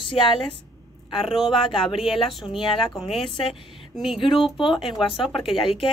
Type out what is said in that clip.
Sociales, @GabrielaSuniaga con S, mi grupo en WhatsApp, porque ya vi que